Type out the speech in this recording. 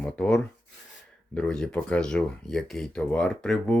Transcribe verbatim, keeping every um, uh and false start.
Мотор. Друзі, покажу, який товар прибув.